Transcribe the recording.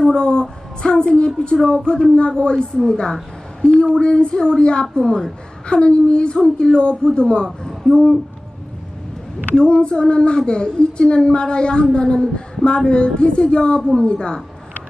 으로 상생의 빛으로 거듭나고 있습니다. 이 오랜 세월의 아픔을 하느님이 손길로 보듬어 용서는 하되 잊지는 말아야 한다는 말을 되새겨 봅니다.